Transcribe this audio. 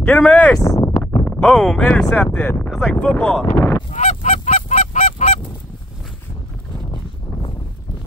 Get him, Ace! Boom, intercepted. That's like football.